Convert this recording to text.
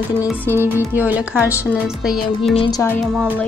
Geldiniz. Yeni video ile karşınızdayım. Yine Can Yaman'la.